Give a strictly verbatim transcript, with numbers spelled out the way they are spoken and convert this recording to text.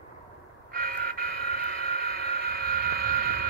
(no speech)